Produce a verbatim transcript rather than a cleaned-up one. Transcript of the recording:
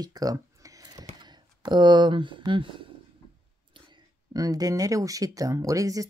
Uh, de nereușită. Ori există.